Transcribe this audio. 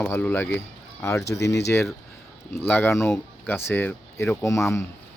ভালো লাগে। আর যদি নিজের লাগানো গাছের এরকম আম।